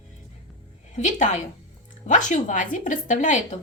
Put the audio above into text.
Вітаю! Вашій увазі представляю.